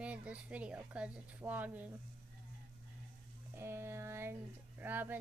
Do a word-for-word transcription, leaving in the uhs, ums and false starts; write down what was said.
Made this video because it's vlogging. And Robin.